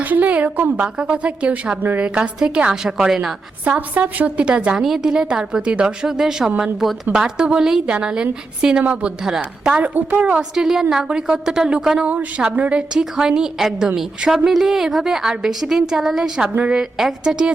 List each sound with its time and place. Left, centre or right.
0.0 s a woman's voice: right; by 3.3 s centre
3.6 s a woman's voice: right
9.2 s a woman's voice: centre
9.8 s a woman's voice: right
10.5 s a woman's voice: centre
12.9 s a woman's voice: centre